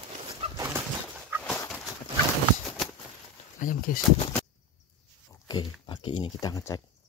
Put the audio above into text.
Ayam guys. Ayam guys. Oke, pagi ini kita ngecek.